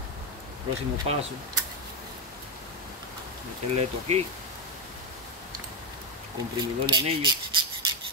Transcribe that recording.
Próximo paso, meterle esto aquí, comprimidor de anillos.